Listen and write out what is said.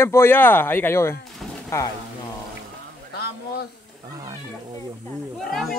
Tiempo ya. Ahí cayó, ve. Ay, no. Estamos. Ay, no, Dios mío.